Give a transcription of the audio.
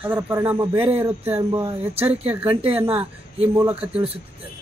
ಅದರ ಪರಿಣಾಮ ಬೇರೆ ಇರುತ್ತೆ ಎಂಬ ಎಚ್ಚರಿಕೆಯ ಗಂಟೆಯನ್ನು ಈ ಮೂಲಕ ತಿಳಿಸುತ್ತಿದ್ದೇನೆ.